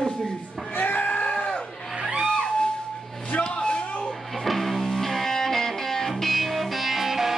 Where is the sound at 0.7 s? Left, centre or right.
Left.